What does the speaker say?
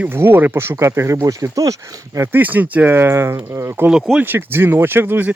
В гори пошукати грибочки. Тож тисніть колокольчик, дзвіночок, друзі.